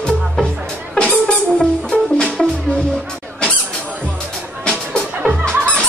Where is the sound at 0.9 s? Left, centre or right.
Centre.